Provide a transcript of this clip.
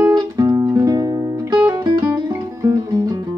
(no speech)